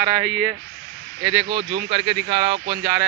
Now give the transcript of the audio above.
रहा है ये देखो जूम करके दिखा रहा हूँ कौन जा रहा है।